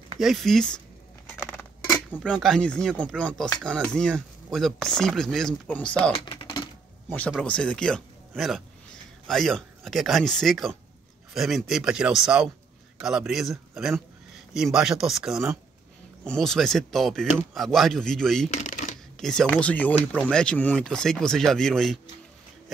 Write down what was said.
E aí fiz. Comprei uma carnezinha, comprei uma toscanazinha, coisa simples mesmo pra almoçar, ó. Vou mostrar pra vocês aqui, ó. Tá vendo, ó? Aí, ó, aqui é carne seca, ó. Fermentei pra tirar o sal, calabresa, tá vendo? E embaixo a toscana, ó. O almoço vai ser top, viu? Aguarde o vídeo aí, que esse almoço de hoje promete muito. Eu sei que vocês já viram aí.